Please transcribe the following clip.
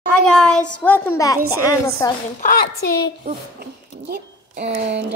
Hi guys, welcome back to Animal Crossing Part 2. Yep, and